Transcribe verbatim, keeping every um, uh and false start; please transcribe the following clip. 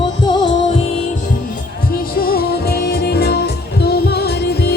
তো শিশুদের নাও তোমার।